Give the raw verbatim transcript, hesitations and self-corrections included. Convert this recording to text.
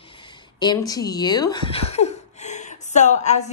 M T U. So as